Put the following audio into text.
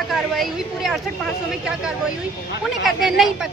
कार्रवाई हुई, पूरे 68 500 में क्या कार्रवाई हुई, उन्हें कहते हैं नहीं पता।